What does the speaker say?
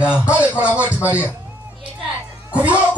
Kale kola bwoti Maria. Ye taata. Ku.